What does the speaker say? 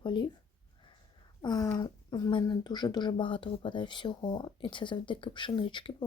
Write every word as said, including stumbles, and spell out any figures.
Полів. А, в мене дуже-дуже багато випадає всього, і це завдяки пшенички.